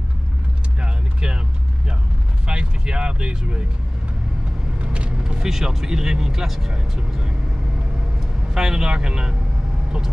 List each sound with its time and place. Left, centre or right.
0.7 s vehicle: right
2.4 s speech: right
5.2 s speech: centre
8.5 s speech: centre